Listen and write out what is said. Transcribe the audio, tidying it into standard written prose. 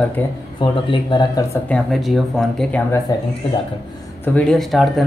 करके photo click वगैरह कर सकते हैं अपने जियो फ़ोन के कैमरा सेटिंग्स पे जाकर। तो वीडियो स्टार्ट करने।